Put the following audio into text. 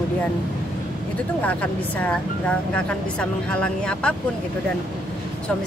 Kemudian itu tuh nggak akan bisa menghalangi apapun gitu. Dan suami